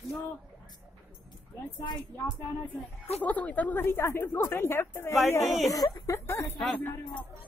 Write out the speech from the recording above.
लो left side यहाँ पे आना है। वो तो इधर उधर ही जा रहे हैं, लेफ्ट में।